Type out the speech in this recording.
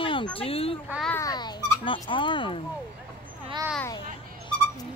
Damn, dude. Hi. My arm. Hi.